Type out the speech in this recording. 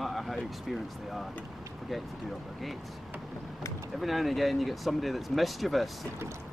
Matter how experienced they are, forget to do up their gates. Every now and again you get somebody that's mischievous.